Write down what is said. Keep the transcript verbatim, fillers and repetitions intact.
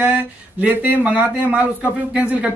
है, लेते हैं, मंगाते हैं माल, उसका फिर कैंसिल करते।